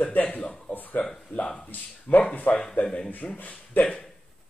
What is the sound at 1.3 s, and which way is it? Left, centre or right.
Speech, left.